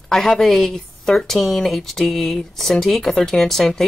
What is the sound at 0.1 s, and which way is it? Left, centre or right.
Speech, centre.